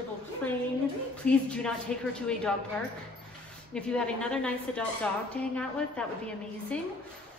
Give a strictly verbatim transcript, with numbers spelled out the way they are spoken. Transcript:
Playing. Please do not take her to a dog park. If you have another nice adult dog to hang out with, that would be amazing.